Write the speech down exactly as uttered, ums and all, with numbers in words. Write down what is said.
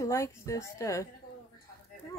Likes this stuff.